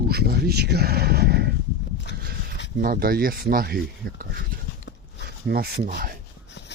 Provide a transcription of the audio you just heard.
Лужна річка надає снаги, як кажуть. Наснаги.